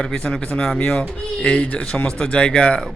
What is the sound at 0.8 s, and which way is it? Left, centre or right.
Speech, left.